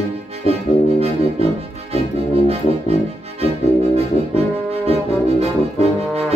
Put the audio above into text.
(no speech)